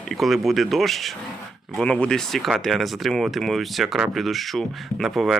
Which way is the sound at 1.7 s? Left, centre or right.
Centre.